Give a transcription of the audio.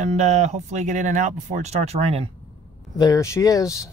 And hopefully get in and out before it starts raining. There she is.